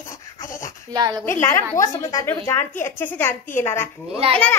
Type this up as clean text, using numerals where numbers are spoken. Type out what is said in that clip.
Lara मेरी Lara बहुत समझदार, मेरे को जानती है, अच्छे से जानती है लारा। लारा।